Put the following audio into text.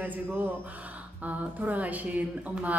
가지고 돌아가신 엄마.